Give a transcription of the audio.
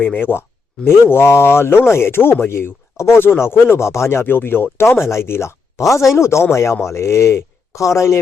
ရင်ပဲကွာ။မင်းကွာလုံးလိုက်ရင်အချိုးကိုမပြေဘူး။အပေါ်စွန်းတော့ခွင့်လို့ပါဘာညာပြောပြီးတော့တောင်းပန်လိုက်သေးလား။ဘာဆိုင်လို့တောင်းပန်ရမှာလဲ။ခါတိုင်းလဲ။